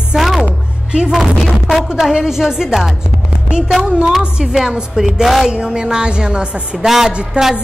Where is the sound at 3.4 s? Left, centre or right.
Centre.